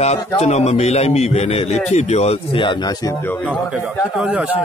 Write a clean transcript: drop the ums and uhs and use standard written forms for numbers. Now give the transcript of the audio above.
ကျွန်တော်မမေးလိုက်မိပဲနဲ့လေ ဖြည့်ပြောစရာများရှိရင်ပြောပြီး ဟုတ်ကဲ့ဗျ။ ဖြည့်ပြောစရာရှိ